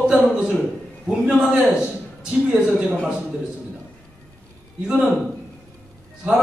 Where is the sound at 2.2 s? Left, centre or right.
Centre.